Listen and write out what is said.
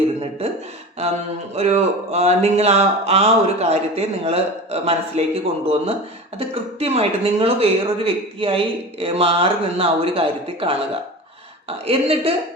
ഇരുന്നിട്ട് ഒരു നിങ്ങൾ ആ ഒരു കാര്യത്തെ നിങ്ങൾ മനസ്സിലേക്ക് കൊണ്ടുവന്ന് അത് കൃത്യമായിട്ട് നിങ്ങൾ വേറൊരു വ്യക്തിയായി മാറി നിന്ന് ആ ഒരു കാര്യത്തെ കാണുക. എന്നിട്ട്.